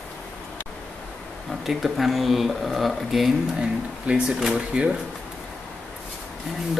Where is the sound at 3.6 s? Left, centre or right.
Centre.